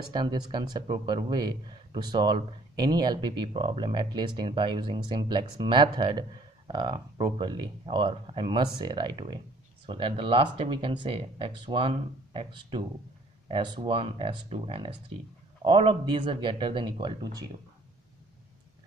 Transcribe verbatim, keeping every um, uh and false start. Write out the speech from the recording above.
Understand this concept proper way to solve any L P P problem, at least in by using simplex method uh, properly, or I must say right way. So at the last step we can say x one, x two, S one, S two and S three, all of these are greater than equal to zero.